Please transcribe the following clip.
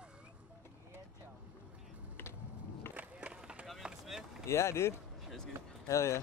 Got me on the Smith? Yeah, dude. Sure is good. Hell yeah.